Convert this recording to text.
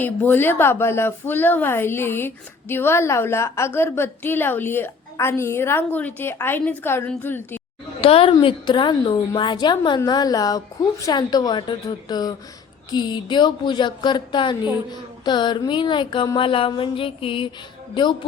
भोले बाबाला फुलं वाहिली, दिवा लावला, अगरबत्ती लावली आणि रांगोळी ते आईनेच काढून ठेवली. तर मित्रांनो, माझ्या मनाला खूप शांत वाटत होतं की देवपूजा करताना. तर मी नाही का मला म्हणजे की देवपूजा.